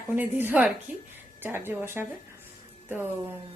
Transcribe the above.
এখনই দিল আর কি, চার্জে বসাবে। তো।